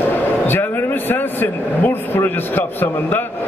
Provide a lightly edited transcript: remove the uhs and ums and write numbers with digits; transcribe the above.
Cevherimiz Sensin burs projesi kapsamında.